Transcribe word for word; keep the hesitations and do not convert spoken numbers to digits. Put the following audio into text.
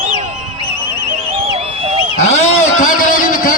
ఏయ్, కాకరేగింది.